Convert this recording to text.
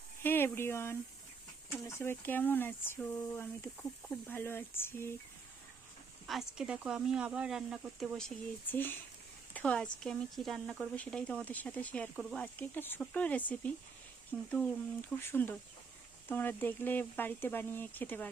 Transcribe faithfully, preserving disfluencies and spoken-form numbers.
হে everyone, তোমরা সবাই কেমন আছো? আমি তো খুব খুব ভালো আছি। আজকে দেখো আমি আবার রান্না করতে বসে গিয়েছি। তো আজকে আমি কি রান্না করব সেটাই তোমাদের সাথে শেয়ার করব। আজকে একটা ছোট্ট রেসিপি, কিন্তু খুব সুন্দর, তোমরা দেখলে বাড়িতে বানিয়ে খেতে পারবে।